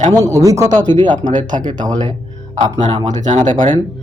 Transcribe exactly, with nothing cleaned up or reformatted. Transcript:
এমন অভিজ্ঞতা যদি আপনাদের থাকে তাহলে আপনারা আমাদের জানাতে পারেন।